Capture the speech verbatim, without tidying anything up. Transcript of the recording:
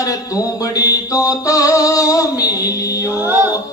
તુંબડી તો તો મિલિયો.